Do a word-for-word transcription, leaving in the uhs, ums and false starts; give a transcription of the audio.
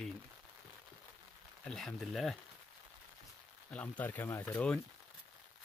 الحمد لله، الأمطار كما ترون.